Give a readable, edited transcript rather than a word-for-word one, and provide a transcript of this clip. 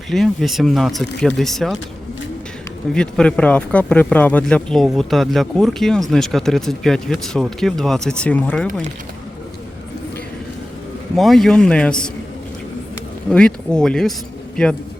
18,50. Від приправка, приправа для плову та для курки, знижка 35%, 27 гривень. Майонез від Оліс.